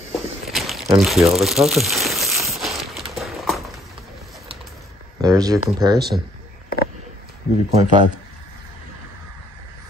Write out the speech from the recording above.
And peel the cover. There's your comparison. Give you 0.5.